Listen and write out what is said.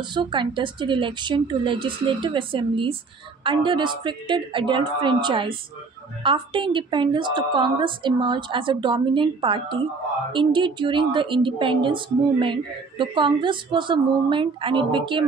Also contested election to legislative assemblies under restricted adult franchise. After independence, the Congress emerged as a dominant party. Indeed, during the independence movement, the Congress was a movement and it became